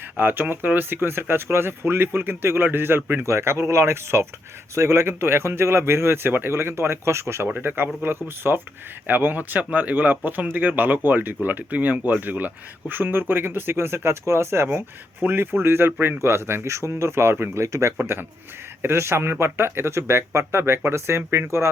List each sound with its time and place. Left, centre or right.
0.2 s speech: right
7.5 s speech: right